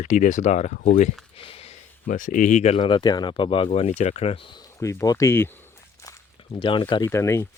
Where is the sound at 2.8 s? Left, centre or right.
Left.